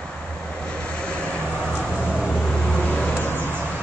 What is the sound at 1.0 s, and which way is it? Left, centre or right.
Vehicle, centre.